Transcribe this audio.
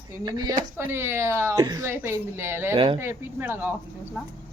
నిన్ను చేసుకొని అవసరం అయిపోయింది, లేదంటే పీటి మేడం కావాలి తెలిసిన.